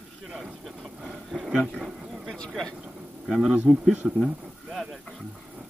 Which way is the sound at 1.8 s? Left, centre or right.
Centre.